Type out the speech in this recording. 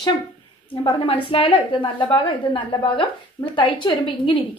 ഞാൻ പറഞ്ഞ മനസ്സിലായല്ലോ? ഇത് നല്ല ഭാഗം, ഇത് നല്ല ഭാഗം. നമ്മൾ തയ്ച്ചു വരുമ്പോൾ ഇങ്ങനെ ഇരിക്കും.